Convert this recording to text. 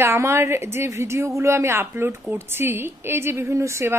আমার যে ভিডিওগুলো আমি আপলোড করছি, এই যে বিভিন্ন সেবা।